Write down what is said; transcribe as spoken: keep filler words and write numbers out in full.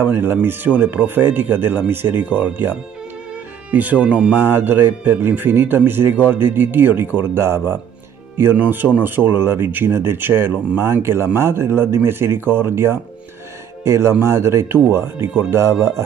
Nella missione profetica della misericordia. Vi sono madre per l'infinita misericordia di Dio, ricordava. Io non sono solo la regina del cielo, ma anche la madre della misericordia e la madre tua, ricordava.